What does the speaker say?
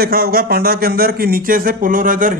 देखा होगा पांडा के अंदर कि नीचे से पोलराइजर।